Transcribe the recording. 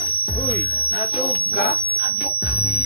Uy, natug ka?